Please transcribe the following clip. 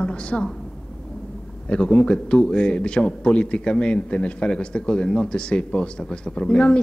Non lo so. Ecco, comunque tu, diciamo, politicamente nel fare queste cose non ti sei posta questo problema. Non mi